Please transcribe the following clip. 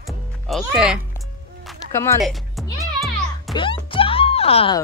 Okay. Come on. Yeah. Good job.